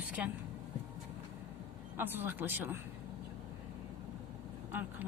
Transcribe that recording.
Az uzaklaşalım. Arkadan.